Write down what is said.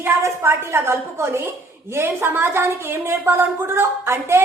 TRS పార్టీలా కలుపుకొని ఏం సమాజానికి ఏం నేర్పాలనుకుంటున్నావు అంటే?